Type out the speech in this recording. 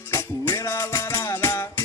Capoeira larará.